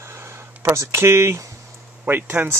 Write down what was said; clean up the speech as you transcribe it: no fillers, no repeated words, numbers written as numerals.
Press a key, wait 10